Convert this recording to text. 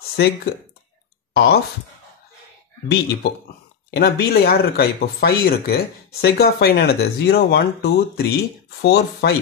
Seg of B இப்போ, ஏன்னா பியில் யார் இருக்கா? இப்போ 5 இருக்கு. செக் ஆஃப் 5 என்னது? 0 1 2 3 4 5.